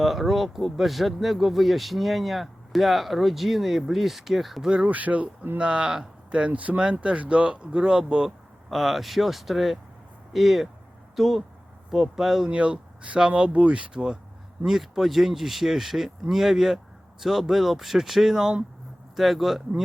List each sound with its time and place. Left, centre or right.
0.0 s speech: centre
4.6 s speech: centre
4.9 s speech: right
5.5 s speech: centre
6.3 s speech: right
8.7 s speech: centre
12.5 s speech: right
14.6 s speech: centre